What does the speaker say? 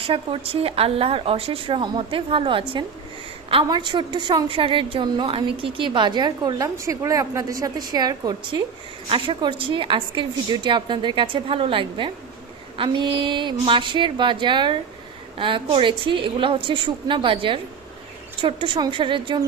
আশা করছি আল্লাহর অশেষ রহমতে ভালো আছেন। আমার ছোট্ট সংসারের জন্য আমি কি কি বাজার করলাম সেগুলো আপনাদের সাথে শেয়ার করছি। আশা করছি আজকের ভিডিওটি আপনাদের কাছে ভালো লাগবে। আমি মাসের বাজার করেছি, এগুলো হচ্ছে শুকনা বাজার, ছোট্ট সংসারের জন্য।